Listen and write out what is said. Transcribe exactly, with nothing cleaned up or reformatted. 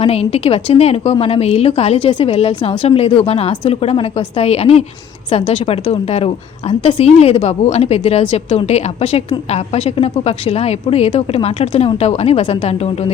మన ఇంటికి వచ్చిందే అనుకో, మనం ఈ ఇల్లు ఖాళీ చేసి వెళ్ళాల్సిన అవసరం లేదు, మన ఆస్తులు కూడా మనకు వస్తాయి అని సంతోషపడుతూ ఉంటారు. అంత సీన్ లేదు బాబు అని పెద్దిరాజు చెప్తూ ఉంటే అప్పశకు అప్పశకునపు పక్షిలా ఎప్పుడు ఏదో ఒకటి మాట్లాడుతూనే ఉంటావు అని వసంత అంటూ ఉంటుంది.